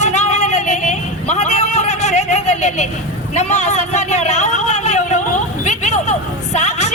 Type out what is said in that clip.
ಚುನಾವಣೆಯಲ್ಲಿ ಮಹದೇವಪುರ ಕ್ಷೇತ್ರದಲ್ಲಿ ನಮ್ಮ ಸನ್ಮಾನ್ಯ ರಾಹುಲ್ ಗಾಂಧಿ ಅವರು ವಿತ್ ಸಾಕ್ಷಿ.